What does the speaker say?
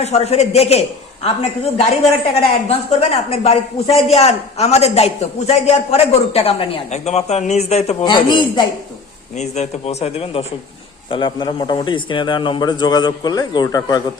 সরাসরি দেখে আপনার কিছু গাড়ি ভাড়ার টাকাটা অ্যাডভান্স করবেন, আপনার বাড়ি পৌঁছায় দেওয়ার আমাদের দায়িত্ব, পৌঁছায় দেওয়ার পরে গরুর টাকা আমরা নিয়ে আসবো। একদম আপনার নিজ দায়িত্ব পৌঁছায় হ্যাঁ, নিজ দায়িত্ব, নিজ দায়িত্ব পৌঁছায় দিবেন। দর্শক তাহলে আপনারা মোটামুটি স্ক্রিনে দেওয়ার নম্বরে যোগাযোগ করলে গরুটা ক্রয় করতে।